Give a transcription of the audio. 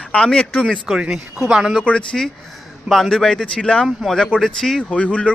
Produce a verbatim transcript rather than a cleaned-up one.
আমি একটু মিস করিনি, খুব আনন্দ করেছি, বান্ধবী বাড়িতে ছিলাম, মজা করেছি, হই হুল্লোড়।